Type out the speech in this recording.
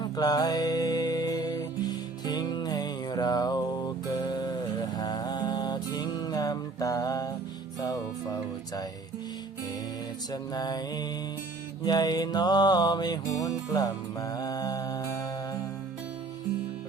ไกล ทิ้งให้เราเก้อหาทิ้งน้ำตาเศร้าเฝ้าใจ เหตุไฉน ใหญ่น้อไม่หวนกลับมา